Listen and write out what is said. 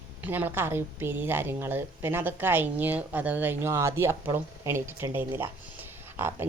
പിന്നെ നമ്മൾ കറി, ഉപ്പേരി കാര്യങ്ങൾ, പിന്നെ അതൊക്കെ കഴിഞ്ഞു. ആദ്യം അപ്പോഴും എണീറ്റിട്ടുണ്ടായിരുന്നില്ല. അപ്പം.